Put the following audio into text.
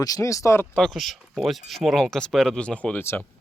Ручний старт також, ось шморгалка спереду знаходиться.